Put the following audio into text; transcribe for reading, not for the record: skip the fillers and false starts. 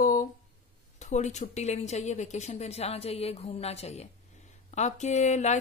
थोड़ी छुट्टी लेनी चाहिए, वेकेशन पे जाना चाहिए, घूमना चाहिए। आपके लाइफ।